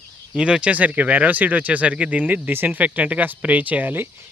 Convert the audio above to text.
ఇది వచ్చేసరికి వెరోసీడ్ వచ్చేసరికి దీన్ని డిస్ఇన్ఫెక్టెంట్గా స్ప్రే చేయాలి.